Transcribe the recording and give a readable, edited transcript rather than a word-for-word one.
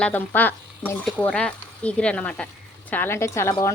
బంగాళాదుంప మెంతి కూర ఇగురు అన్నమాట. చాలా అంటే చాలా బాగుంటుంది.